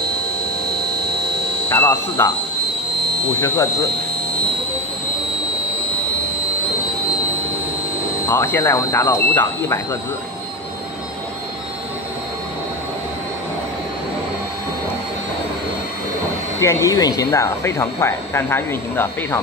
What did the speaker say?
达到4档，50赫兹。好，现在我们达到5档，100赫兹。电机运行的非常快，但它运行的非常。